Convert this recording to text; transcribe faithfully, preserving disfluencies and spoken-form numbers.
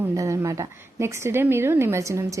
ఉండదన్నమాట. Next day మీరు నిమజ్జనం.